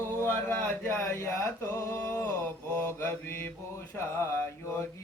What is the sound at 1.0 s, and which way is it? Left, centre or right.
Mantra, left.